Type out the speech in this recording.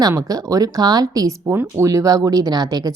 നമുക്ക് ഒരു 1/4 ടീസ്പൂൺ ഉലുവ കൂടി ഇതിനകത്തേക്ക്